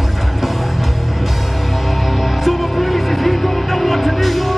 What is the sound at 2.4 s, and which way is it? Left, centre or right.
Music, centre.